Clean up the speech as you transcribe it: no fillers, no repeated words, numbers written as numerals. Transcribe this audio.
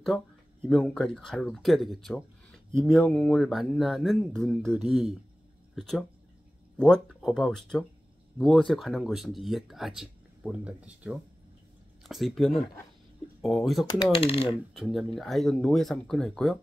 임영웅까지 가로로 묶여야 되겠죠. 임영웅을 만나는 눈들이, 그렇죠? What about이죠? 무엇에 관한 것인지 yet 아직 모른다는 뜻이죠. 그래서 이 표현은 어디서 끊어 있냐면 좋냐면 I don't know에서 한번 끊어 있고요.